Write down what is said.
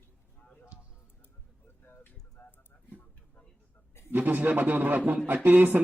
ज्योतिषाच्या माध्यमातून आपण 48.